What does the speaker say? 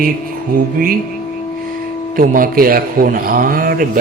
খুবই, তোমাকে এখন আর।